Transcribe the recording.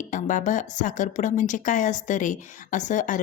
बाबा, साखरपुडा म्हणजे काय असतं रे, असं.